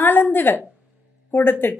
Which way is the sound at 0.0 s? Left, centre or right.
Left.